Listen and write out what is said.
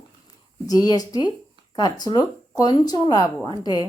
GST ఖర్చులు, కొంచెం లాభం. అంటే.